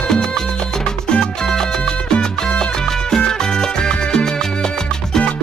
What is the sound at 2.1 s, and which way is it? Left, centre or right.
Salsa music, left.